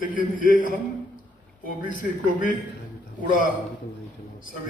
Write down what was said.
लेकिन ये हम ओबीसी को भी पूरा।